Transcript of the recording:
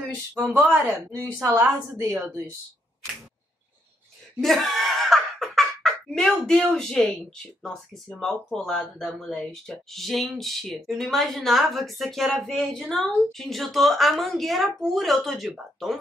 Vambora? No estalar de dedos. Meu Deus, gente! Nossa, que cílio mal colado da moléstia. Gente, eu não imaginava que isso aqui era verde, não. Gente, eu tô a mangueira pura. Eu tô de batom.